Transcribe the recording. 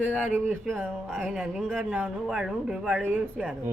గారి విషయం ఆయన లింగన్నాను వాళ్ళు ఉండి వాళ్ళు చేశారు.